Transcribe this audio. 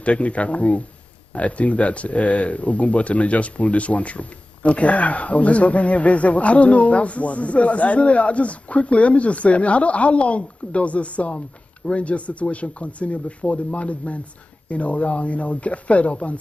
Technical crew, I think that Ogunbote may just pull this one through. Okay. I was just hoping he'll be able to I don't know. That one. Cecilia, just quickly, let me just say, I mean, how long does this Rangers situation continue before the management, get fed up and